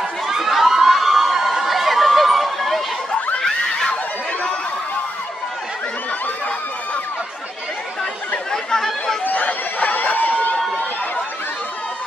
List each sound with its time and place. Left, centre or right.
0.3 s a sound: centre
8.5 s chatter: centre
9.2 s chatter: left